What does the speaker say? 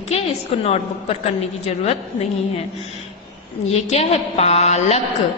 ठीक है, इसको नोटबुक पर करने की जरूरत नहीं है। ये क्या है? पालक।